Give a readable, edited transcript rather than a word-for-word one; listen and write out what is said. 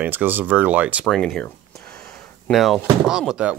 Because it's a very light spring in here. Now, the problem with that